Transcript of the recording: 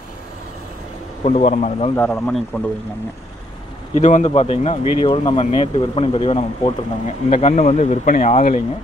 கொண்டு போகிற மாதிரி இருந்தாலும் தாராளமாக நீங்கள் கொண்டு போய்க்கலாங்க. இது வந்து பார்த்திங்கன்னா வீடியோவில் நம்ம நேற்று விற்பனை பதிவை நம்ம போட்டிருந்தோங்க. இந்த கன்று வந்து விற்பனை ஆகலைங்க.